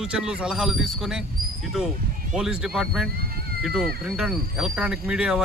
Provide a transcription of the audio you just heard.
సూచనలు సలహాలు తీసుకుని ఇటు పోలీస్ డిపార్ట్మెంట్, ఇటు print and electronic media.